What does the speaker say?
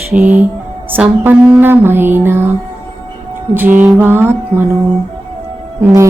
సంపన్నమైన జీవాత్మను.